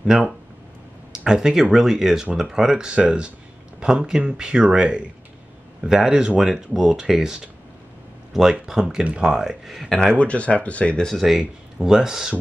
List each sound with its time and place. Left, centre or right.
0.0 s speech: centre
9.8 s speech: centre
11.1 s speech: centre